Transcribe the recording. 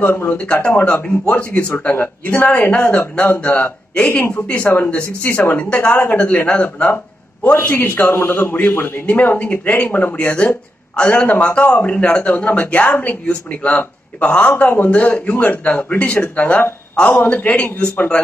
Government வந்து கட்ட மாட்டோம் அப்படின்னு போர்ச்சுகீஸ் சொல்லிட்டாங்க. இதனால என்ன ஆகுது அப்படின்னா இந்த 1857 இந்த 67 இந்த காலகட்டத்துல என்ன ஆகுது அப்படின்னா போர்ச்சுகீஸ் கவர்மெண்ட் வந்து முடிவு பண்ணுது, இனிமே வந்து இங்க ட்ரேடிங் பண்ண முடியாது, அதனால இந்த மக்காவ் அப்படின்ற இடத்த வந்து நம்ம கேம்பிளிங் யூஸ் பண்ணிக்கலாம். இப்ப ஹாங்காங் வந்து இவங்க எடுத்துட்டாங்க, பிரிட்டிஷ் எடுத்துட்டாங்க, அவங்க வந்து ட்ரேடிங் யூஸ் பண்றாங்க.